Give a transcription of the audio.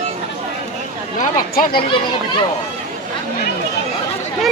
Na bacha gali donga biko.